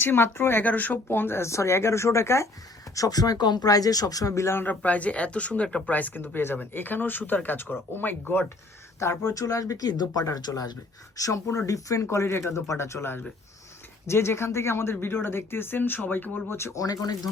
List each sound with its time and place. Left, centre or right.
0.0 s speech: left
1.0 s speech: left
2.9 s speech: left
4.4 s speech: left; by 5.9 s centre
5.9 s speech: left
9.0 s speech: left
11.2 s speech: left
16.7 s speech: left